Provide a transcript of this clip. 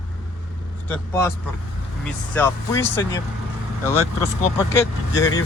В техпаспорт місця вписані, електросклопакет, підігрів.